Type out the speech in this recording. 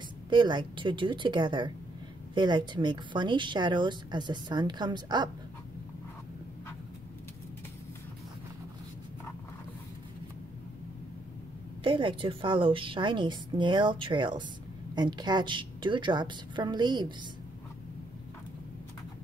They like to do together. They like to make funny shadows as the sun comes up. They like to follow shiny snail trails and catch dewdrops from leaves.